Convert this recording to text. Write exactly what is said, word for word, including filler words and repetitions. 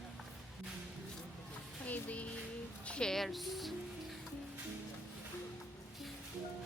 ఇది చైర్స్.